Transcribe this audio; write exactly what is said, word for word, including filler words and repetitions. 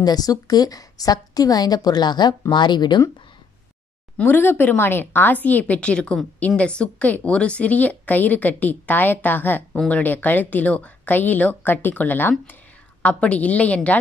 இந்த சுக்கு சக்தி வாய்ந்த பொருளாக மாறிவிடும். முருகப்பெருமானின் ஆசியை பெற்றிருக்கும் இந்த சுக்கை ஒரு சிறிய கயிறு கட்டி தாயத்தாக உங்களுடைய கழுத்திலோ கையிலோ கட்டிக்கொள்ளலாம். அப்படி இல்லை என்றால்.